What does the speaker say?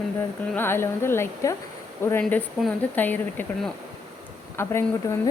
இருக்குங்களா, அதில் வந்து லைட்டாக ஒரு 2 ஸ்பூன் வந்து தயிர் விட்டுக்கணும். அப்புறம் இங்கிட்டு வந்து.